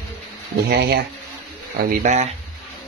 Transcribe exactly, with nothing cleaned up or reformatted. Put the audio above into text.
mười hai ha. Rồi mười ba.